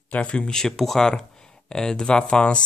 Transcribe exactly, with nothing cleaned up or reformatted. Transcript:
Trafił mi się puchar, dwa fans.